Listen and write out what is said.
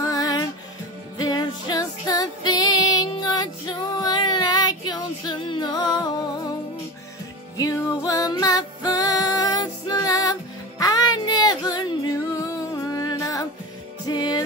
There's just a thing or two I'd like you to know. You were my first love. I never knew love till.